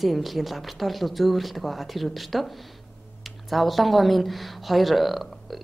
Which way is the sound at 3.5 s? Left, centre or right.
Centre.